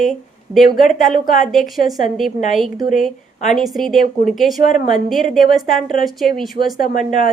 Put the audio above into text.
देवगड तालुका अध्यक्ष संदीप नाईक धुरे आणि श्रीदेव कुणकेश्वर मंदिर देवस्थान ट्रस्टचे विश्वस्त मंडळ.